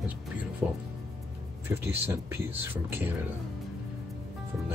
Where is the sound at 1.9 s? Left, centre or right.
Centre.